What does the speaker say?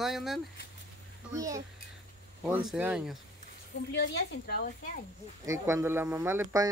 Años, nene? 10. 11 años. Cumplió 10 y entró a 11 años. Y cuando la mamá le paga.